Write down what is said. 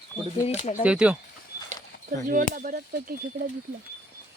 ते दिसला. त्यो त्यो. तर जीवनला बऱ्याचपैकी खेकडा दिसला.